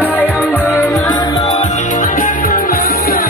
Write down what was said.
Yang.